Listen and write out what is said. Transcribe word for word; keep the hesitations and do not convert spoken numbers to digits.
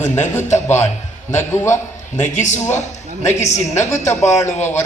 ನಗುತ್ತ ಬಾಳ್, ನಗುವ, ನಗಿಸುವ, ನಗಿಸಿ ನಗುತ್ತ ಬಾಳುವ.